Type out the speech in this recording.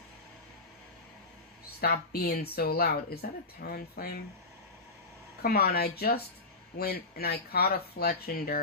Stop being so loud. Is that a Talonflame? Come on, I just went and I caught a Fletchinder.